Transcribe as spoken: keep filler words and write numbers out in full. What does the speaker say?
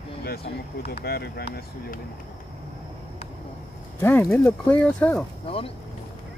Yes, I'm gonna put the battery right next to your limo. Damn, it look clear as hell. Don't it?